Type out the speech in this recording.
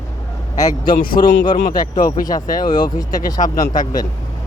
একদম সুড়ঙ্গর মতো একটা অফিস আছে, ওই অফিস থেকে সাবধান থাকবেন।